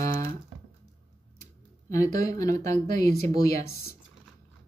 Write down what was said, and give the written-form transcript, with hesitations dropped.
Ano to? Ano tawag to? Yung sibuyas.